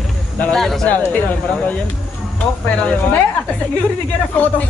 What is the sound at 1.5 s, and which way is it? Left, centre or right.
Speech, left.